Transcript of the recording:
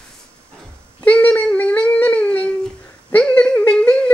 Ding, ding, ding, ding, ding, ding, ding. Ding, ding, ding, ding.